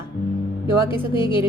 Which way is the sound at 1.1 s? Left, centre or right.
Left.